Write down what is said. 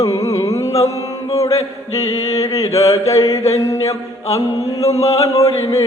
നമ്മുടെ ജീവിത ചൈതന്യം അന്നും മാൻമൊഴി.